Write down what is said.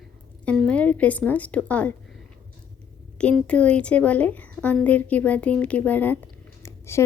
And merry Christmas to all. কিন্তু ওই যে বলে, অন্ধের কিবা দিন কিবা রাত।